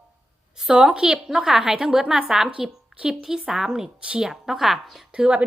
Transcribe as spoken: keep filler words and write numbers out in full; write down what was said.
สองคลิปเนาะค่ะให้ทั้งเบิดมาสามคลิปคลิปที่สามนี่เฉียดเนาะค่ะ ถือว่าเป็น